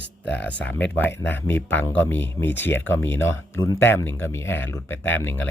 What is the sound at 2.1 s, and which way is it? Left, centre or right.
Speech, left.